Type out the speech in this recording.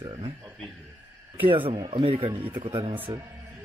だよね。ケイヤさんもアメリカに行ったことあります？